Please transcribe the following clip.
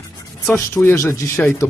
Coś czuję, że dzisiaj to